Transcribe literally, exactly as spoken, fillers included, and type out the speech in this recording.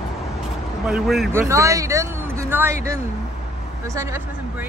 My way. Günaydın, günaydın. We zijn nu even met een break.